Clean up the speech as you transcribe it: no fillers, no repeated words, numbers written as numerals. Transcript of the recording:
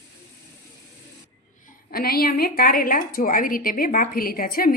અને અહીંયા મેં કારેલા જો આવી રીતે બે બાફી લીધા છે.